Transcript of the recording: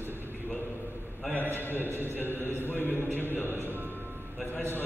Դեպքի վար, հայ աղջիկը չի ծերունից որևէ չեմ ճանաչում, բայց այսօր։